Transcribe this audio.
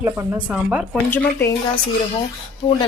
பண்ண சாம்பார். கொஞ்சமாக தேங்காய், சீரகம், பூண்டெல்லாம்.